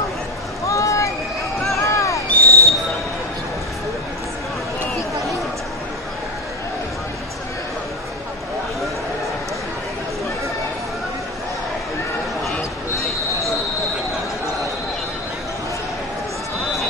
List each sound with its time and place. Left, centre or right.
0.7 s run: left
1.8 s a sound: left
2.4 s basketball bounce: right